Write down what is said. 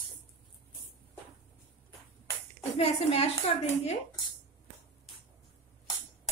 इसमें ऐसे मैश कर देंगे।